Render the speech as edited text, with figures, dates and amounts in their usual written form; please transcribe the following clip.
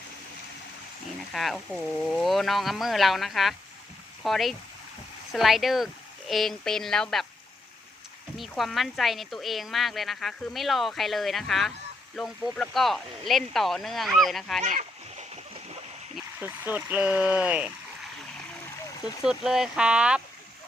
นี่นะคะ โอ้โห น้องอัมเมอร์เรานะคะ พอได้สไลเดอร์เองเป็นแล้วแบบ มีความมั่นใจในตัวเองมากเลยนะคะ คือไม่รอใครเลยนะคะ ลงปุ๊บแล้วก็เล่นต่อเนื่องเลยนะคะ เนี่ย สุดๆเลย สุดๆเลยครับ